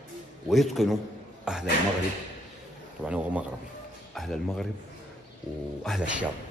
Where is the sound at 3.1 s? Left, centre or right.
Centre.